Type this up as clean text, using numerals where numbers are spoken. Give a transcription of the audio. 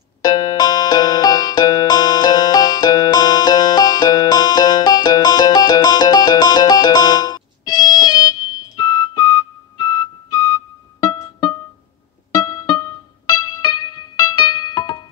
(no speech)